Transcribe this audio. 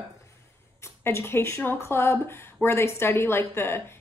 educational club where they study like the